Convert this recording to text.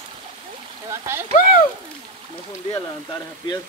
Se va a caer. No fue un día levantar esa piedra.